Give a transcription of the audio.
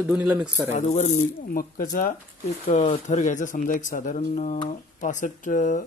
दोन्हीला mix करायचं. अगोदर मक्काचा एक थर घ्यायचा, समजा एक साधारण 65.